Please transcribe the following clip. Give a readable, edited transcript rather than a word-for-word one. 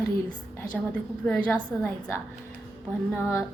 Reels ह्याच्यामध्ये खूप वेळ जास्त जायचा. पण.